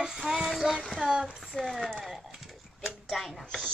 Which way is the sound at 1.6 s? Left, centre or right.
Centre.